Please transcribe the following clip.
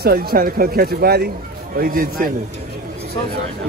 So you trying to come catch a body? Or you just chilling?